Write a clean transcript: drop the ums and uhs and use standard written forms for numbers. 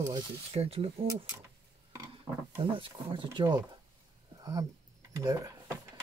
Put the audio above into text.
Otherwise it's going to look awful. And that's quite a job. No.